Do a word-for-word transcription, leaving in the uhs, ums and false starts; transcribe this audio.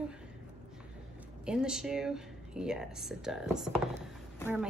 In the shoe? Yes, it does. Where am I?